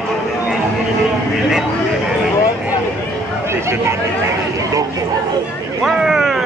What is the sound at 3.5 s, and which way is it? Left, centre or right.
Speech, right.